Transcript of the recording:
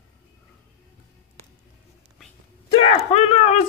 Oh no!